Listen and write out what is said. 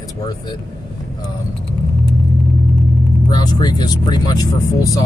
It's worth it. Rausch Creek is pretty much for full